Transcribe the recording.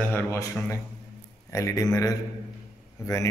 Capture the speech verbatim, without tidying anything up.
हर washroom में L E D mirror, vanity.